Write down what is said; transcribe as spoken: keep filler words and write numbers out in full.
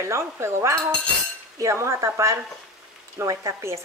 Perdón, fuego bajo, y vamos a tapar nuestras piezas.